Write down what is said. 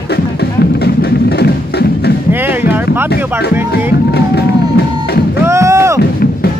Here you are, Mommy of Arwin. Go!